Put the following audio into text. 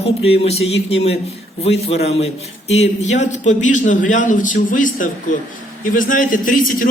Захоплюємося їхніми витворами. І я побіжно глянув цю виставку, і ви знаєте, 30